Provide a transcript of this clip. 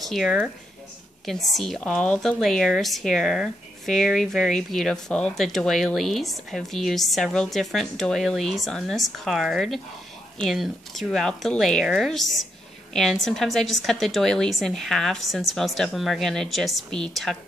Here, you can see all the layers here. Very, very beautiful. The doilies. I've used several different doilies on this card in throughout the layers. And sometimes I just cut the doilies in half since most of them are going to just be tucked.